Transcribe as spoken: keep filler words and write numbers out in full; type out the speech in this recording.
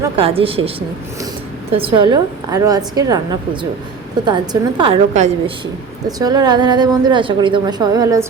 কাজই শেষ নেই। তো চলো, আরও আজকে রান্না পুজো, তো তার জন্য তো আরও কাজ বেশি। তো চলো, রাধে রাধে বন্ধুরা, আশা করি তোমরা সবাই ভালো আছো।